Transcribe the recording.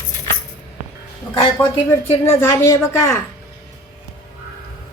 काय कोथिंबीर चिरणं झाली आहे बघा.